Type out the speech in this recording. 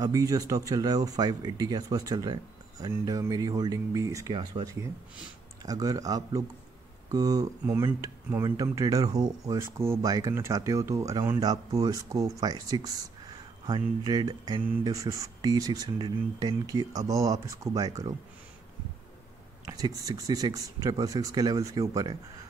अभी जो स्टॉक चल रहा है वो 580 के आसपास चल रहा है एंड मेरी होल्डिंग भी इसके आसपास ही है। अगर आप लोग मोमेंटम ट्रेडर हो और इसको बाय करना चाहते हो तो अराउंड आप इसको 650, 610 की अबव आप इसको बाय करो। 666, 666 के लेवल्स के ऊपर है।